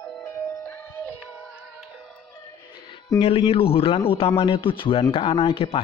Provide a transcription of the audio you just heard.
Ngelingi luhur lan utamane tujuan kaanake.